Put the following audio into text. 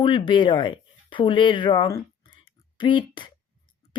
ফুল বেরোয়। ফুলের রং পিত।